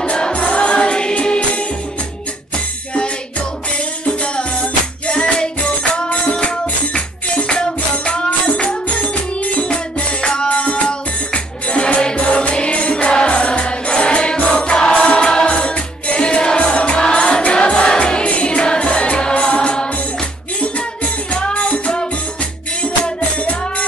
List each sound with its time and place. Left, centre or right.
0.0 s music: left
3.7 s music: left